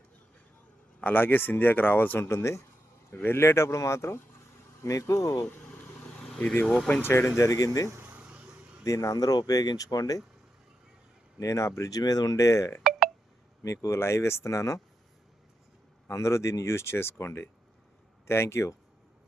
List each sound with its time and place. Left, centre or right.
1.0 s speech: left
4.8 s speech: left
6.4 s speech: left
11.3 s speech: left
16.0 s speech: left